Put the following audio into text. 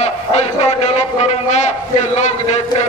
ऐसा डेवलप करूंगा कि लोग देखते।